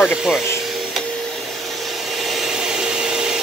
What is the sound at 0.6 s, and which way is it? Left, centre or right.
Vacuum cleaner, centre.